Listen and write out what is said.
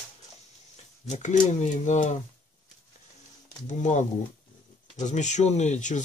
Наклеенные на бумагу, размещенные через.